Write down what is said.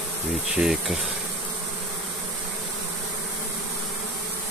В ячейках.